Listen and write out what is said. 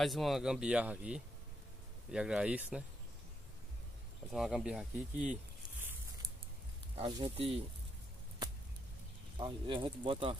Mais uma gambiarra aqui de agraíço, né? Mais uma gambiarra aqui que a gente bota.